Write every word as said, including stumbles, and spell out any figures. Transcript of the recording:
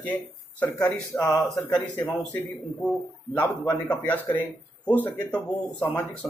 सरकारी आ, सरकारी सेवाओं से भी उनको लाभ दिलवाने का प्रयास करें। हो सके तो वो सामाजिक।